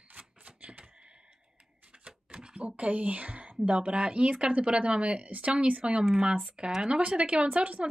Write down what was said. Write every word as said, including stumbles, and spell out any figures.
Okej, dobra. I z karty porady mamy ściągnij swoją maskę. No właśnie takie mam, cały czas mam.